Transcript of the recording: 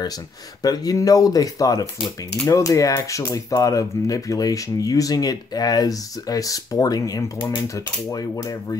But you know they thought of flipping. You know they actually thought of manipulation, using it as a sporting implement, a toy, whatever.